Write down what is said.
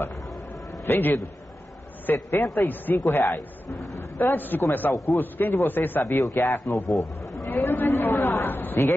Vendido. R$ 75. Antes de começar o curso, quem de vocês sabia o que é Art Nouveau? Ninguém.